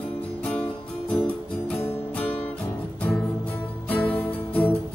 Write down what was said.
(no speech)